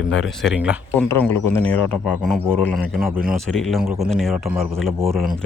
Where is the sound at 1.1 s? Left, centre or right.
Centre.